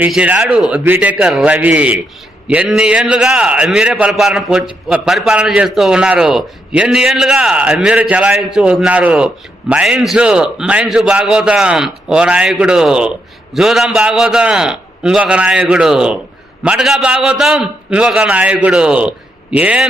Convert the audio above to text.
పిసిడాడు BTech Ravi. ఎన్ని ఏండ్లుగా మీరే పరిపాలన చేస్తూ ఉన్నారు? ఎన్ని ఏండ్లుగా మీరు చలాయించు ఉన్నారు? మైన్స్ భాగోతం ఓ నాయకుడు, జూదం భాగోతం ఇంకొక నాయకుడు, మటకా భాగోతం ఇంకొక నాయకుడు. ఏం